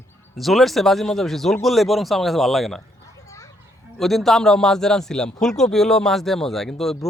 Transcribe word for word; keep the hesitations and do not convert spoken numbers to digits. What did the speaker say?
জোলের চেয়ে বাজি মজা বেশি, জোল করলে বরং আমার কাছে ভালো লাগে না। ওই দিন তো আমরাও মাছ দিয়ে রাঁধছিলাম, ফুলকপি হলো মাছ দিয়ে মজা, কিন্তু।